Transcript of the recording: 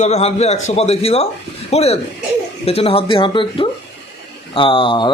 কীভাবে হাঁটবে 100 পা দেখিয়ে দাও। ওরে পেছনে হাত দিয়ে হাঁটো একটু। আর।